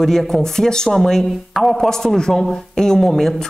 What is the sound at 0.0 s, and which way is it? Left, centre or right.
Speech, centre.